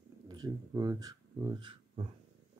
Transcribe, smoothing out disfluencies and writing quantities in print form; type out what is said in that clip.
Чика, чика, чика.